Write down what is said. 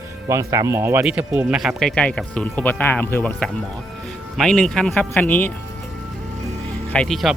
วังสามหมอวาริชภูมินะครับใกล้ๆกับศูนย์โคโบต้าอำเภอวังสามหมอ มาอีกหนึ่งคันครับคันนี้ ใครที่ชอบ